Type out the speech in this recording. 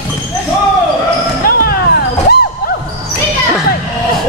Noah! Woo! Oh!